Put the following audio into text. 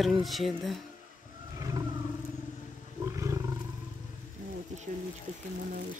Нервничает, да. Вот еще Личка Симонович.